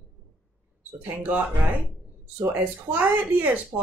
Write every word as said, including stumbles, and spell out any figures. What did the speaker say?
So thank God, right? So as quietly as possible.